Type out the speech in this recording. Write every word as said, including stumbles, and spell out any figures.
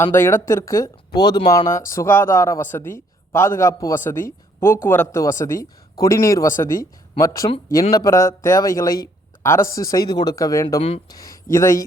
அந்த இடத்திற்கு போதுமான சுகாதார வசதி, பாதுகாப்பு வசதி, போக்குவரத்து வசதி, குடிநீர் வசதி மற்றும் இன்ன பிற தேவைகளை அரசு செய்து கொடுக்க வேண்டும். இதை.